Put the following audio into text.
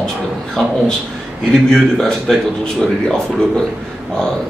Speel nie, gaan ons hierdie biodiversiteit wat ons oor hierdie afgelope